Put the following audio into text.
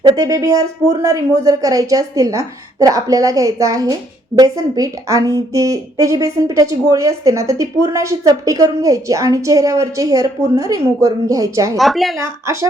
तर ते baby hairs पूर्ण रिमूव्ह जर करायचे असतील ना, तर आपल्याला घ्यायचं आहे बेसन पीठ आणि त्याची बेसन पिठाची गोळी असते ना, तर ती पूर्ण अशी चपटी करून घ्यायची आणि चेहऱ्यावरचे हेअर पूर्ण रिमूव्ह करून घ्यायचे आहे. आपल्याला अशा.